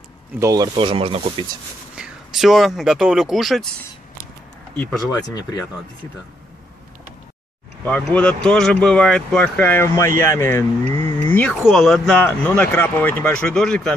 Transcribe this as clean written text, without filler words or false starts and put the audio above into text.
Доллар тоже можно купить. Все, готовлю кушать. И пожелайте мне приятного аппетита. Погода тоже бывает плохая в Майами. Не холодно, но накрапывает небольшой дождик. Там.